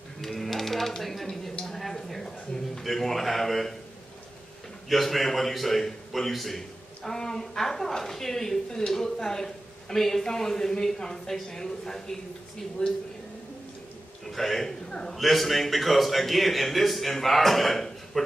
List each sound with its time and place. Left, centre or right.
0.2 s a sound: centre
4.8 s a man's voice: centre
12.8 s speech: left
14.2 s a man's voice: centre
14.9 s a man's voice: left
15.1 s a man's voice: centre